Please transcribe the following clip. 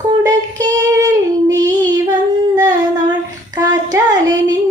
കുടക്കീഴിൽ നീ വന്ന നാൾ കാറ്റാലെ.